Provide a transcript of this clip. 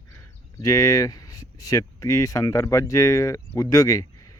जे शेती संदर्भात जे उद्योग आहे.